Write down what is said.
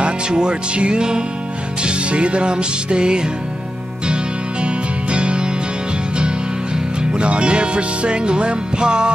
Towards you to say that I'm staying, when on every single impulse.